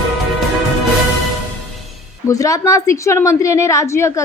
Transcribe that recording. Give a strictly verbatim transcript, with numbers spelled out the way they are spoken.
ગુજરાતના શિક્ષણ મંત્રી અને રાજ્ય.